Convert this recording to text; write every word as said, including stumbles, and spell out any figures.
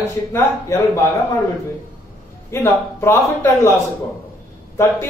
Sheet ನ ಎರಡು ಭಾಗ ಮಾಡ್ಬಿಟ್ವಿ. ಇನ್ನು profit and loss account thirty.